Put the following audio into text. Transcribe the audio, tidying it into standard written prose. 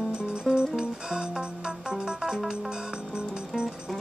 (no speech)